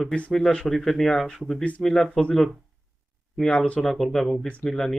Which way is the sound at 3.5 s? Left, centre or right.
Centre.